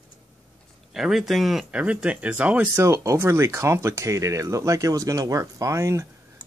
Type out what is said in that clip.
Everything is always so overly complicated. It looked like it was gonna work fine.